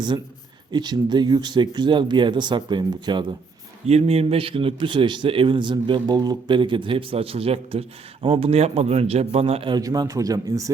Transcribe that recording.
İçinde yüksek, güzel bir yerde saklayın bu kağıdı. 20-25 günlük bir süreçte evinizin bolluk, bereketi hepsi açılacaktır. Ama bunu yapmadan önce bana Ercüment Hocam.